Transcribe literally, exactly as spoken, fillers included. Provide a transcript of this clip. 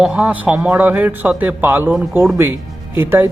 মহা সমারোহের সাথে পালন করবে, এটাই।